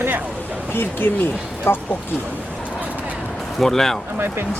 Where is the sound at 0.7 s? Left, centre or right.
Left.